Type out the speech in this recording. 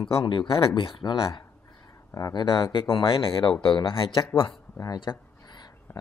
Có một điều khá đặc biệt đó là cái con máy này, cái đầu từ nó hai chắc quá, hai chắc.